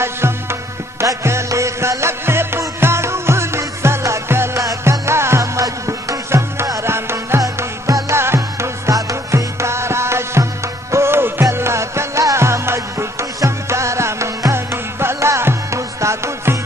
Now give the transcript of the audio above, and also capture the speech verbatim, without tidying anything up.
راشم. د کلي خلک مې په کاڼو ونیسله، کله کله مجبور چې شم یاره مې نه وي بله، نو ستا کوڅې ته راشم. او کله کله مجبور چې شم چاره مې نه وي بله، نو ستا کوڅې.